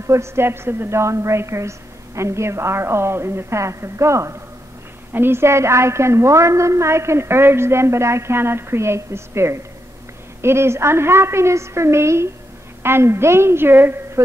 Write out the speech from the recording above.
Footsteps of the Dawnbreakers and give our all in the path of God. And he said, I can warn them, I can urge them, but I cannot create the spirit. It is unhappiness for me and danger for